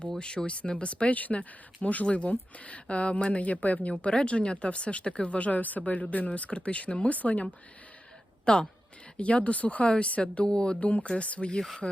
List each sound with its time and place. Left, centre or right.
0.2 s speech: centre
8.5 s speech: centre
11.8 s speech: centre